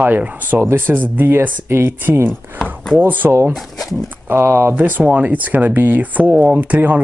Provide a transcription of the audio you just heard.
Higher. So this is DS18. Also, this one, it's gonna be 4 ohm, 300